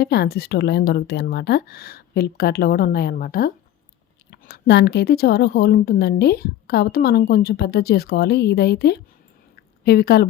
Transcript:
Fancy స్టోర్లో అయినా దొరుకుతాయి అన్నమాట. ఫ్లిప్కార్ట్లో కూడా ఉన్నాయన్నమాట. దానికైతే చివర హోల్ ఉంటుందండి. కాకపోతే మనం కొంచెం పెద్దది చేసుకోవాలి. ఇదైతే ఫెవికాల్.